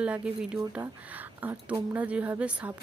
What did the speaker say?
লাগে ভিডিওটা। আর তোমরা যেভাবে সাপোর্ট।